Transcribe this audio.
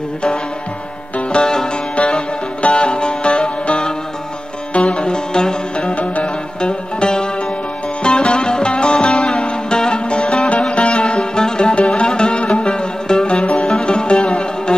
(no speech)